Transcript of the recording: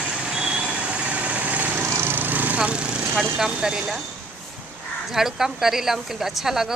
हम झाड़ू काम करेला हमके अच्छा लगा।